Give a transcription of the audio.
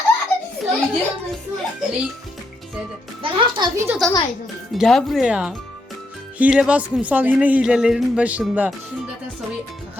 Lady. Lady. Seyde. Ben hatta videodan ayrılayım. Gel buraya. Hilebaz Kumsal yine hilelerin başında. Şimdi zaten soruyu.